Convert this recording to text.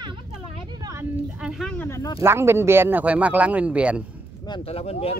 มันก็หลายเด้เนาะ อันฮังอันนั้นเนาะ ลังแบนๆ น่ะ ข่อยมักลังแบนๆ แม่น แต่ละแบน